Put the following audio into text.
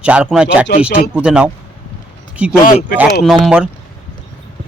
চার কোনায় চারটে স্টিক পুঁতে নাও। কি করবে? 1 নম্বর।